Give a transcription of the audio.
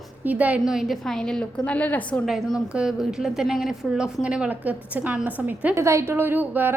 ഇതായിരുന്നു അതിന്റെ final look. നല്ല രസമുണ്ടായിരുന്നു. നമുക്ക് വീട്ടിൽ തന്നെ അങ്ങനെ ഫുൾ ഓഫ് ഇങ്ങനെ വിളക്ക് കത്തിച്ച് കാണുന്ന സമയത്ത് ഇതായിട്ടുള്ളൊരു വേറെ.